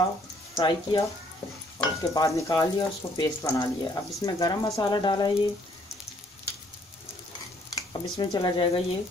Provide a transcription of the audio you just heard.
Fry किया और उसके बाद निकाल लिया, उसको पेस्ट बना लिया। अब इसमें गरम मसाला डाला है ये। अब इसमें चला जाएगा ये।